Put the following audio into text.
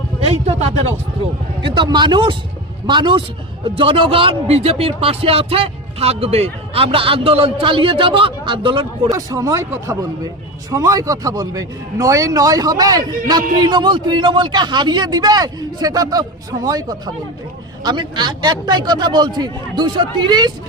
এই তো তাদের অস্ত্র। কিন্তু মানুষ, জনগণ বিজেপির পাশে আছে, থাকবে। আমরা আন্দোলন চালিয়ে যাব, আন্দোলন করে সময় কথা বলবে, সময় কথা বলবে। 9-9 হবে না তৃণমূল তৃণমূলকে হারিয়ে দিবে, সেটা তো সময় কথা বলবে। আমি একটাই কথা বলছি, 230।